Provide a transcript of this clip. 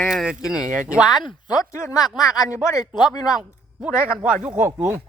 กินนี่ หวานสดชื่นมากๆ อันนี้บ่ได้ตั๋วพี่น้อง ผู้ใดคันพ้ออยู่โคกสูง